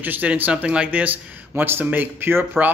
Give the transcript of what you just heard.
Interested in something like this, wants to make pure profit.